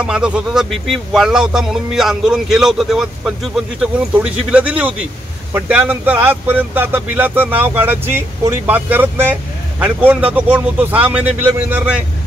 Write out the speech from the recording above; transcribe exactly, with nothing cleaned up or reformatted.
माझा स्वतःचा बीपी वाढला होता म्हणून मी आंदोलन केलं होतं, तेव्हा पंचवीस पंचवीस करून थोडीशी बिलं दिली होती. पण त्यानंतर आजपर्यंत आता बिलाचं नाव काढायची कोणी बात करत नाही आणि कोण जातो, कोण बोलतो सहा महिने बिलं मिळणार नाही.